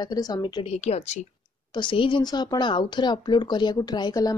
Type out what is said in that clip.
ପାଖରେ ସବମିଟେଡ଼ ହେଇକି ଅଛି। ତ ସେଇ ଜିନିଷ ଆପଣ ଆଉ ଥରେ ଅପଲୋଡ଼ କରିବାକୁ ଟ୍ରାଏ କଲା।